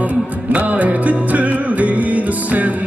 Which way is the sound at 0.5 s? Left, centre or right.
Right.